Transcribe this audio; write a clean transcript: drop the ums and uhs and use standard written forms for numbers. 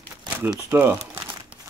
Good stuff.